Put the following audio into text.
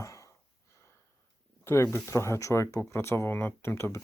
Tu jakby trochę człowiek popracował nad tym, to by